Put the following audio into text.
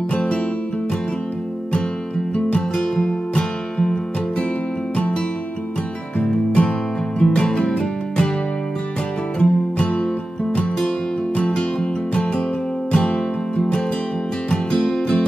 (no speech)